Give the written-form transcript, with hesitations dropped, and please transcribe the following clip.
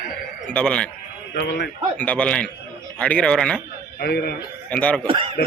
99. 99. 99. అడిగిరు ఎవరైనా? అడిగిరా. ఎంతవరకు?